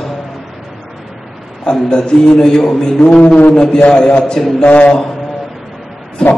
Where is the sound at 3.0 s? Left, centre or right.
Left.